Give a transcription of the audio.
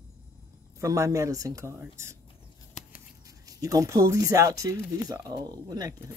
From my medicine cards. You gonna pull these out too? These are old. When I get